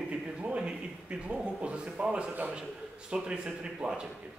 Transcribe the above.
Підлоги, і підлогу позасипалося там ще 133 платівки.